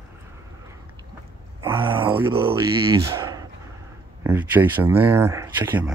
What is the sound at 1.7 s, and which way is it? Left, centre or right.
Speech, centre.